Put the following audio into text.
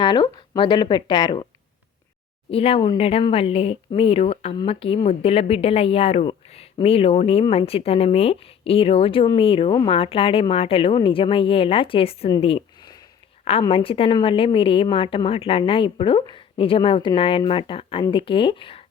మొదలుపెట్టారు. ఇలా ఉండడం వల్లే మీరు అమ్మకి ముద్దుల బిడ్డలయ్యారు. మీలోని మంచితనమే ఈరోజు మీరు మాట్లాడే మాటలు నిజమయ్యేలా చేస్తుంది. ఆ మంచితనం వల్లే మీరు ఏ మాట మాట్లాడినా ఇప్పుడు నిజమవుతున్నాయన్నమాట. అందుకే.